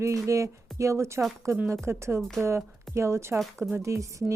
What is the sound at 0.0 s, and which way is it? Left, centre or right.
Speech, right.